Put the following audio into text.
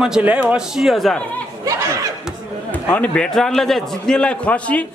मान्छेले 80,000 अनि भेटरानलाई चाहिँ जित्नेलाई खसी।